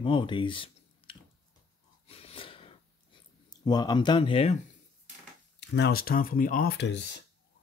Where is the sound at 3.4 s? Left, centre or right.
Centre.